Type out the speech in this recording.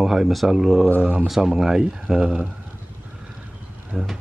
ហើយម្សិលមួយថ្ងៃ។